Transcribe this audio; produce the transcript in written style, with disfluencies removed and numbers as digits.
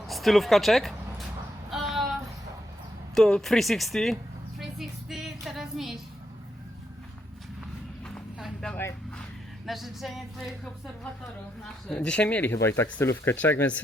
Stylówka check? O, To 360. 360, teraz miś. Tak, dawaj. Na życzenie twoich obserwatorów naszych. Dzisiaj mieli chyba i tak stylówkę check, więc.